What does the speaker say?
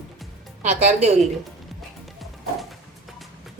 आकार देऊन घेऊ.